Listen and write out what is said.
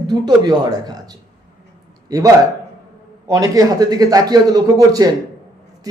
দুটো বিবাহ রেখা আছে। এবার অনেকে হাতের দিকে তাকিয়ে হয়তো লক্ষ্য করছেন।